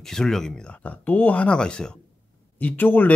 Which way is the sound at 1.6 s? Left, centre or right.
Centre.